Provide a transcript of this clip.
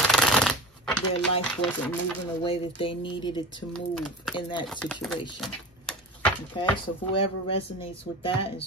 Their life wasn't moving the way that they needed it to move in that situation. Okay, so whoever resonates with that is